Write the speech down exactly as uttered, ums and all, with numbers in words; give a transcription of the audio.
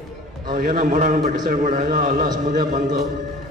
ಅವಾಗ ಏನೋ ಮಾಡೋಣ ಅಂತ ಡಿಸೈಡ್ ಮಾಡಿದಾಗ ಎಲ್ಲ ಸಮುದಾಯ ಬಂದು.